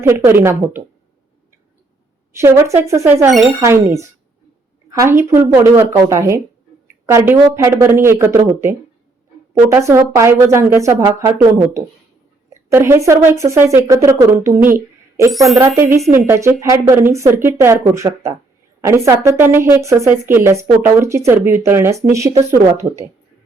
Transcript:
थेट परिणाम होतो. शेवटचा एक्सरसाइज आहे हाय नीज. हाही फुल बॉडी वर्कआउट आहे. Cardio, fat burning एकत्र होते. पोटासह पाय व जांघेचा भाग हा टोन होतो. तर हे सर्व एक्सरसाइज एकत्र करून तुम्ही एक 15 ते 20 मिनिटाचे fat burning circuit तयार करू शकता आणि सातत्याने हे एक्सरसाइज केल्यास पोटावरची चरबी वितळण्यास निश्चितच सुरुवात होते.